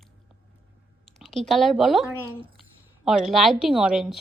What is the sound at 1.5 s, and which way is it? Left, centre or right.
A woman's voice, centre.